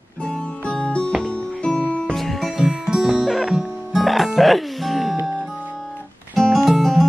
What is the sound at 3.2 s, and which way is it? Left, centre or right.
Music, centre.